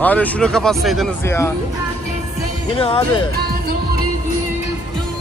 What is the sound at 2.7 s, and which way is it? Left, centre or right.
Speech, centre.